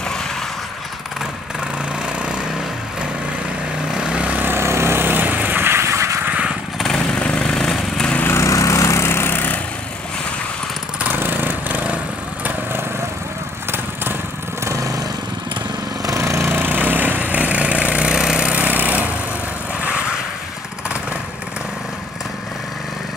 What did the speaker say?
(no speech)